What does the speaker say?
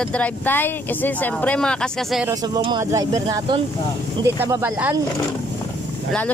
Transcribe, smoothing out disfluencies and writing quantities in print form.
Drive tay kasi siyempre mga kaskasero subong mga driver naton hindi ta mabalaan. Lalo.